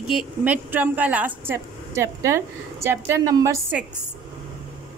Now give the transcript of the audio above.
Mid term का last chapter, chapter number 6।